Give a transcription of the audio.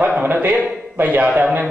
Mới nói tiếp, bây giờ thì ông nên.